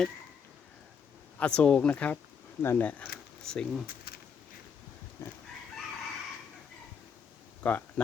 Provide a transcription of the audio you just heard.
อโศกนะครับ นั่นแหละสิงห์ ก็